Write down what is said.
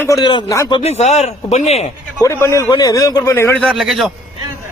ಕೊಡ್ತೀರ? ನಾನ್ public sir. ಬನ್ನಿ, ಕೊಡಿ, ಬನ್ನಿ, ಇಲ್ಲಿ ಬನ್ನಿ, ರೀಸನ್ ಕೊಟ್ಟು ಬನ್ನಿ. ನೋಡಿ ಸರ್, ಲಗೇಜು.